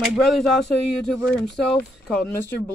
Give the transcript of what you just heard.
My brother's also a YouTuber himself, called Mr.